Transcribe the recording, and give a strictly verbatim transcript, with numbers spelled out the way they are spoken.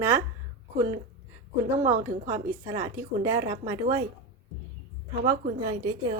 นะ คุณคุณต้องมองถึงความอิสระที่คุณได้รับมาด้วย เพราะว่าคุณกำลังได้เจอ